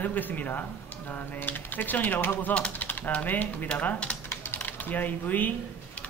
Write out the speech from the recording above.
해보겠습니다. 그 다음에 섹션이라고 하고서 그 다음에 여기다가 div.